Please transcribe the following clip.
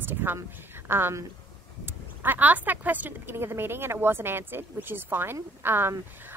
To come. I asked that question at the beginning of the meeting and it wasn't answered, which is fine.